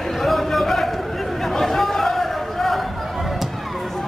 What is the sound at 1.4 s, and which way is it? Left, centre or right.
Chatter, centre.